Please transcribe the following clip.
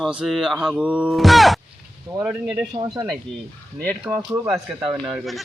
আছে আহা গো। তোমার ওটি নেটের সমস্যা নাকি? নেট কমা খুব আজকে তাও নেওয়ার করি।